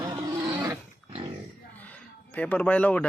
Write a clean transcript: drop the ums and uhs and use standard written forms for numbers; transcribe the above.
Paper బాయ్లో ఒక.